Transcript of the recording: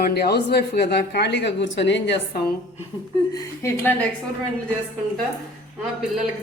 అండి. House wife కదా, ఖాళీగా కూర్చొని ఏం చేస్తాము? ఇట్లాంటి ఎక్స్పెరిమెంట్లు చేసుకుంటా పిల్లలకి.